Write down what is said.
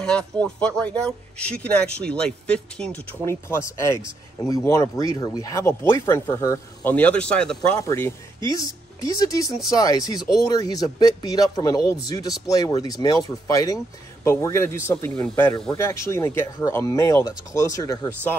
Half, 4 foot right now. She can actually lay 15 to 20 plus eggs, and we want to breed her. We have a boyfriend for her on the other side of the property. He's a decent size. He's older. He's a bit beat up from an old zoo display where these males were fighting, but we're gonna do something even better. We're actually gonna get her a male that's closer to her size.